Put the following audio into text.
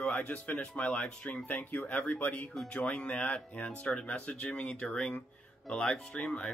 I just finished my live stream. Thank you everybody who joined that and started messaging me during the live stream. I